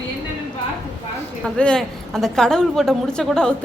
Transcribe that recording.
அது அந்த கடவுள் போட்ட முடிச்ச கூட அவுத்து.